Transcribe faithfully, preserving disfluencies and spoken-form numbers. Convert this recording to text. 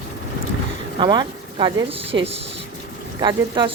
আমার কাজের শেষ, কাজের তো আর।